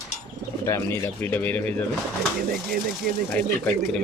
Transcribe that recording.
ওটা এমনি দাপড়িটা বের হয়ে যাবে। আর একটু কাজ করে।